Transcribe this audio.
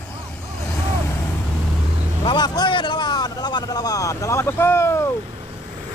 Lawan, woi, ada lawan, ada lawan, ada lawan, ada lawan, bosku.